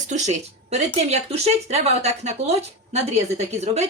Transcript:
Тушить. Перед тим, як тушить, треба отак наколоть, надрізи такі зробити.